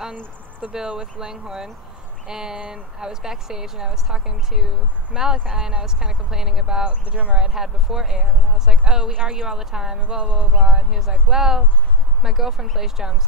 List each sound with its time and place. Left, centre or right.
0.7 s speech: centre
6.9 s speech: right
7.3 s speech: centre
9.9 s speech: right
10.6 s speech: centre